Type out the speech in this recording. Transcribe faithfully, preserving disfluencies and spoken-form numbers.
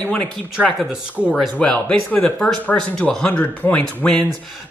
You wanna keep track of the score as well. Basically, the first person to a hundred points wins.